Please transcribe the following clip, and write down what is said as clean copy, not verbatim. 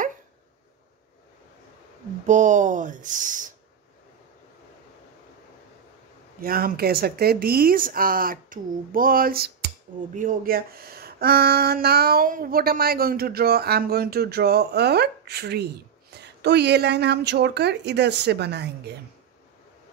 Balls, या हम कह सकते हैं these are two balls, वो भी हो गया। Now what am I going to draw? I am going to draw a tree. तो ये लाइन हम छोड़कर इधर से बनाएंगे।